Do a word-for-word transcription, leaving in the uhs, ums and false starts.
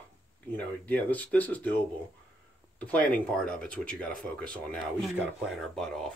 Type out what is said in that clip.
You know, yeah, this this is doable. The planning part of it's what you got to focus on now. We just got to plan our butt off.